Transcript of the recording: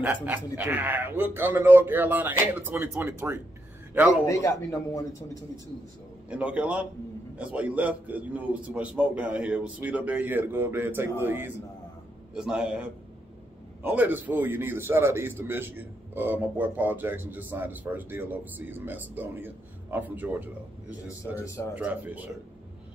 2023. We'll come to North Carolina and the 2023. They got me number one in 2022. So in North Carolina? Mm-hmm. That's why you left, because you knew it was too much smoke down here. It was sweet up there. You had to go up there and take a little easy. Nah. That's not how it happened. Don't let this fool you neither. Shout out to Eastern Michigan. My boy Paul Jackson just signed his first deal overseas in Macedonia. I'm from Georgia, though. It's just I just dry fit shirt.